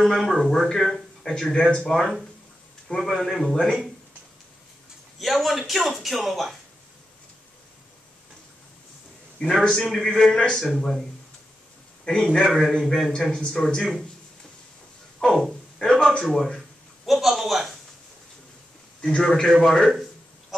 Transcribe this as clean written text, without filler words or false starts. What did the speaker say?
Remember a worker at your dad's farm who went by the name of Lenny? Yeah, I wanted to kill him for killing my wife. You never seemed to be very nice to Lenny. And he never had any bad intentions towards you. Oh, and about your wife. What about my wife? Did you ever care about her? I